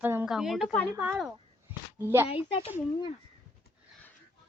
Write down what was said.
അപ്പൊ നമുക്ക് അങ്ങോട്ട് പണി പാളോ? ഇല്ല. നൈസായിട്ട് മുങ്ങണം.